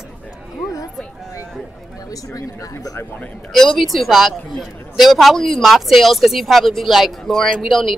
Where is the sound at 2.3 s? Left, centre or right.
Left.